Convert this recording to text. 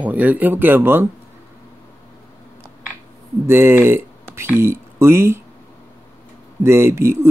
해볼게요, 한번. 내비의, 내비의.